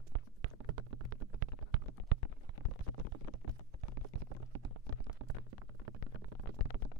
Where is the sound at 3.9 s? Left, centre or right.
Right.